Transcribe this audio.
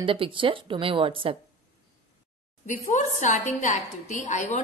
The picture to my WhatsApp. Before starting the activity, I want